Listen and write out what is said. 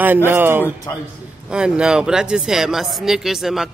I know. That's too enticing. I know, but I just had my Snickers and my